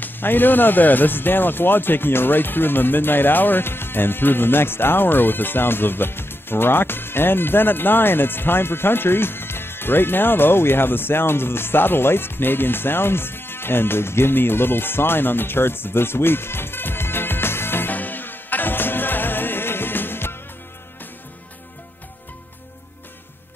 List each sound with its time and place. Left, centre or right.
0.0 s speech: left
17.9 s music: left